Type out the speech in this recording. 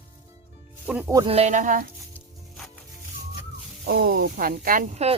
อุ่นๆเลยนะคะ โอ้ผ่านการเพ